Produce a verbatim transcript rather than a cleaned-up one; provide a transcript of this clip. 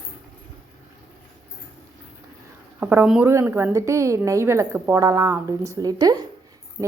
அப்புறம் முருகனுக்கு வந்துட்டு நெய் விளக்கு போடலாம் அப்படின்னு சொல்லிட்டு.